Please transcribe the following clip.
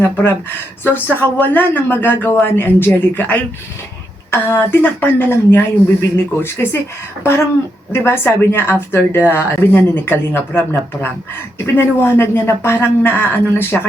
Rab. So sa kawalan ng magagawa ni Angelica ay tinakpan na lang niya yung bibig ni Coach kasi parang, 'di ba, sabi niya after the sabi niya ni Kalingap Rab na prank, ipinaliwanag niya na parang naaano na siya.